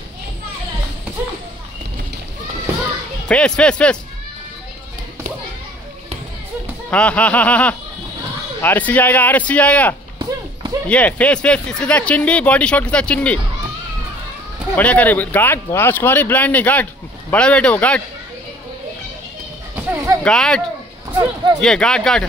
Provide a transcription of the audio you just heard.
Face face face. हाँ हाँ हाँ हाँ हाँ, आरएससी जाएगा, आरएससी जाएगा। ये फेस फेस, इसके साथ चिन भी, बॉडी शॉट के साथ चिन भी। बढ़िया करे। गार्ड राजकुमारी ब्लाइंड नहीं, गार्ड बड़ा वेट है वो, गार्ड गार्ड, ये गार्ड गार्ड।